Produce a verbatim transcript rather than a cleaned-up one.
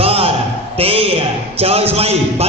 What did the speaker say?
बारह, तेरह, चौदह, स्माइल।